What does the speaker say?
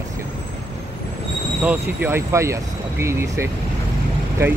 En todo sitio hay fallas. Aquí dice kay.